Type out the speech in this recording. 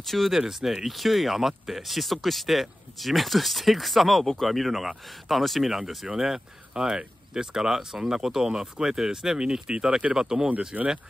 中でですね、勢いが余って失速して自滅していく様を僕は見るのが楽しみなんですよね。はい。ですから、そんなことを含めてですね、見に来ていただければと思うんですよね。